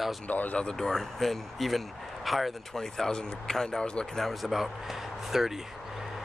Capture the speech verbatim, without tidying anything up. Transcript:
thousand dollars out the door, and even higher than twenty thousand. The kind I was looking at was about thirty.